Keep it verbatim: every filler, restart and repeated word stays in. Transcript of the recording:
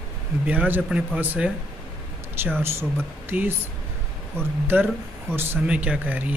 ब्याज अपने पास है चार सौ बत्तीस और दर और समय क्या कह रही है।